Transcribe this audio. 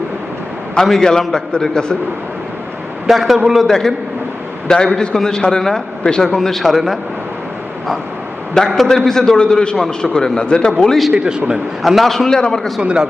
আমি গেলাম ডাক্তারের কাছে। ডাক্তার বললো, দেখেন ডায়াবেটিস কোনদিন সারে না, প্রেশার কোনদিন সারে না, ডাক্তারদের পিছিয়ে দৌড়ে দৌড়ে সময় নষ্ট করেন না, যেটা বলি সেইটা শোনেন, আর না শুনলে আর আমার কাছে কোনদিন আসবেন।